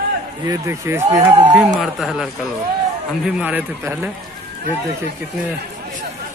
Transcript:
ये देखिए इसमें यहाँ पे बीम मारता है लड़का लोग, हम भी मारे थे पहले। ये देखिए कितने।